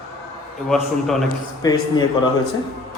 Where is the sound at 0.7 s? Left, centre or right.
Centre.